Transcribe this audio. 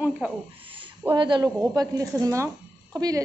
Cas où. وهذا le gros bac اللي خدمنا قبيلة.